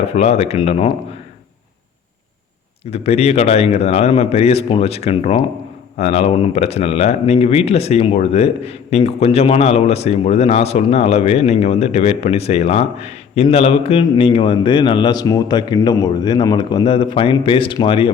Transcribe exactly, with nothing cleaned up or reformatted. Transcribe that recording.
கேர்ஃபுல்லாக அதை கிண்டணும். இது பெரிய கடாய்ங்கிறதுனால நம்ம பெரிய ஸ்பூன் வச்சு கிண்டுறோம். அதனால் ஒன்றும் பிரச்சனை இல்லை. நீங்கள் வீட்டில் செய்யும்பொழுது, நீங்கள் கொஞ்சமான அளவில் செய்யும்பொழுது நான் சொன்ன அளவே நீங்கள் வந்து டிவைட் பண்ணி செய்யலாம். இந்த அளவுக்கு நீங்கள் வந்து நல்லா ஸ்மூத்தாக கிண்டும் பொழுது நம்மளுக்கு வந்து அது ஃபைன் பேஸ்ட் மாதிரி.